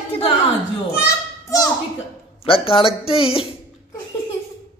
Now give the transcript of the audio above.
Connect.